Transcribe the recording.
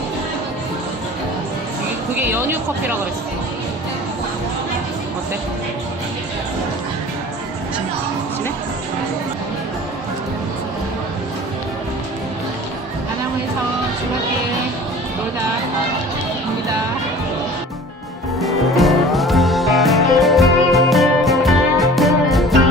그게 연유 커피라 그랬어. 어때? 진해? 다낭에서 즐겁게 놀다 갑니다.